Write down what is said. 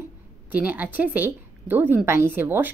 जिन्हें अच्छे से 2-3 पानी से वॉश।